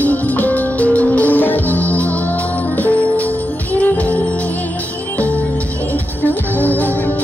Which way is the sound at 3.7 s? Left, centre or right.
Centre.